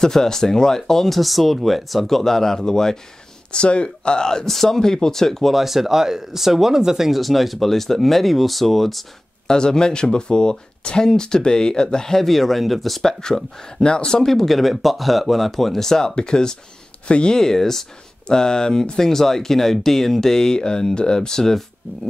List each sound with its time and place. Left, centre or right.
0.0 s speech: centre
3.5 s speech: left
4.5 s speech: centre
5.5 s speech: centre
9.5 s speech: centre
13.0 s speech: centre
14.2 s speech: centre